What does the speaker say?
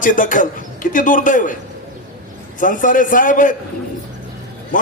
दखल. किती दुर्दैव आहे. संसारे साहेब आहेत.